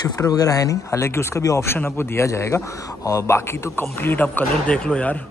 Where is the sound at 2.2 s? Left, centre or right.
Left.